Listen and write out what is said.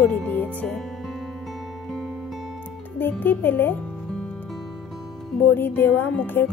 বড়ি দিয়েছে। দেখতেই পেলে বড়ি দেওয়া মুখের।